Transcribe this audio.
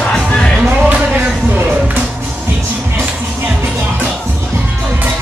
Hello on the dance floor.